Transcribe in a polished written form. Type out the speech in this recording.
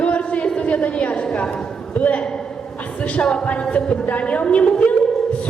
Gorsze jest to zjadanie Jaśka. Ble. A słyszała pani, co poddani o mnie mówią?